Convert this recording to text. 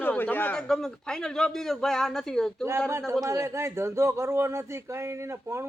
તમે કંઈક ગમે ફાઇનલ જવાબ દીધો કે ભાઈ આ નથી, તું તારી રીતના ગોતી લે. તમારે કઈ ધંધો કરવો નથી, કઈ નહીં ને. પોણું.